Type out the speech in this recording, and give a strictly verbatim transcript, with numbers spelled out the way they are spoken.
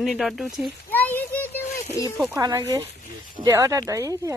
นี่ดอดูที่ อีพวกควานอะไรเดี๋ยวได้ได้.